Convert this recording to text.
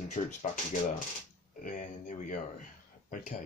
Troops back together, and there we go. Okay.